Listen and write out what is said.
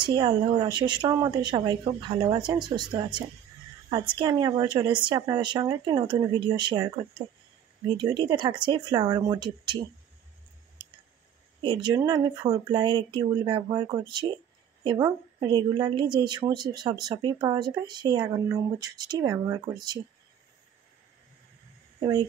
আল্লাহর অশেষ রহমতে সবাই খুব ভালো আছেন, সুস্থ আছেন। আজকে আমি আবার চলে এসেছি আপনাদের সঙ্গে একটি নতুন ভিডিও শেয়ার করতে। ভিডিওটিতে থাকছে এই ফ্লাওয়ার মোটিভটি। এর জন্য আমি 4 প্লাইয়ের একটি উল ব্যবহার করছি এবং রেগুলারলি যেই ছুঁচ সব শপেই পাওয়া যাবে সেই 11 নম্বর ছুঁচটি ব্যবহার করছি। এবার।